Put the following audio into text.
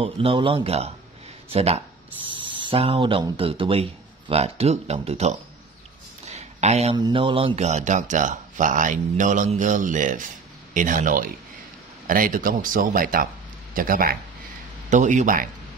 No longer sẽ đặt sau động từ to be và trước động từ thuận. I am no longer a doctor và I no longer live in Hanoi. Ở đây tôi có một số bài tập cho các bạn. Tôi yêu bạn.